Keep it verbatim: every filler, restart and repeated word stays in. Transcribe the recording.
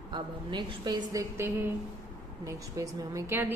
अब हम next page देखते हैं। नेक्स्ट पेज में हमें क्या।